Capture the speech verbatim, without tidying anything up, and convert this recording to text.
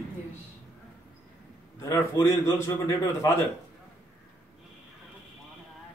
Yes. There are four-year girls who have been raped by the father.